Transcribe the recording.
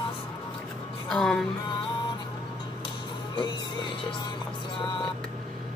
Oops, let me just pause this real quick.